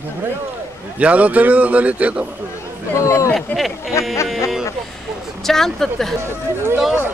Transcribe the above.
Я да те видя дали ти е добре. Чантата.